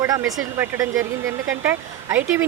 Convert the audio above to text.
కూడా మెసేజ్లు పెట్టడం జరిగింది. ఎందుకంటే ఐటీవీ.